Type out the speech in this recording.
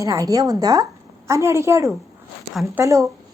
Idea ఉందా అని అడిగాడు. అంతలో.